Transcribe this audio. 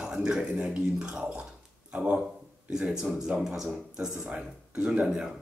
Andere Energien braucht. Aber ist ja jetzt nur eine Zusammenfassung, das ist das eine. Gesunde Ernährung.